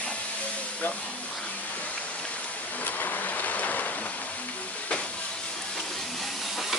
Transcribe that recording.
Ja.